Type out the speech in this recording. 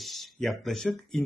Yaklaşık.